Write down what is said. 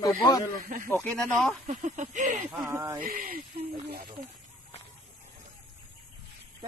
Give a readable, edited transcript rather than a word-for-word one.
Tubod. Okay na, no? Hi.